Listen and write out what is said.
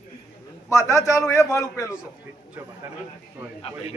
બાધા ચાલુ એ ભાડું પેલું તો.